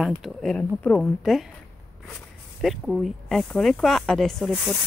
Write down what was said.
Tanto erano pronte, per cui eccole qua, adesso le portiamo.